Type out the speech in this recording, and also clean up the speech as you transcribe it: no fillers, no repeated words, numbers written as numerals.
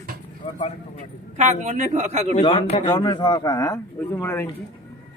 খাক মনে খাওয়া খা করে। জন্মের খাওয়া খা। হ্যাঁ, ওই যে মনে রাখছি।